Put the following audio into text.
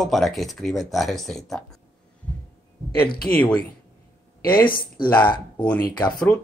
Para que escriba esta receta. El kiwi es la única fruta.